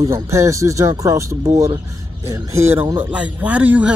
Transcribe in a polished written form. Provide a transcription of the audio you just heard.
We're gonna pass this junk across the border and head on up. Like, why do you have